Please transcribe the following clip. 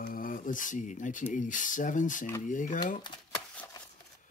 Let's see, 1987, San Diego.